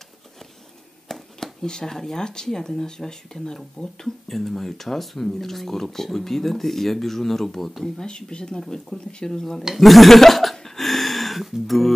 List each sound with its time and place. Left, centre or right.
1.0 s speech: centre
8.0 s speech: left
9.8 s a sound: centre